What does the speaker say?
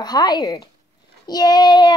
Hired. Yeah!